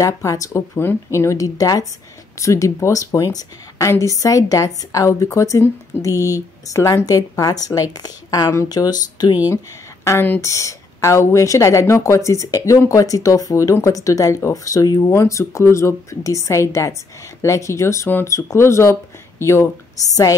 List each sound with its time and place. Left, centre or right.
0.0 s speech: left
0.7 s speech: left
10.0 s speech: left
10.4 s speech: left